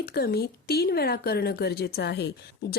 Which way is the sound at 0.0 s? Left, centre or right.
Left.